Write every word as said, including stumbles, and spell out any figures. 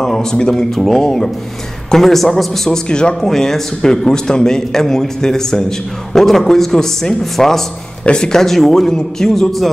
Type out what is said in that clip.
É uma subida muito longa. Conversar com as pessoas que já conhecem o percurso também é muito interessante. Outra coisa que eu sempre faço é ficar de olho no que os outros